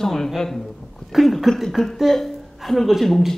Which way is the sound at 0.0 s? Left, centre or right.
Centre.